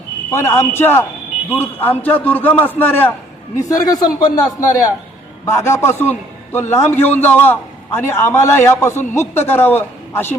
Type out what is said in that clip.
पण आमच्या दुर्गम असणाऱ्या, निसर्गसंपन्न असणाऱ्या भागापासून तो लांब घेऊन जावा आणि आम्हाला ह्यापासून मुक्त करावं अशी.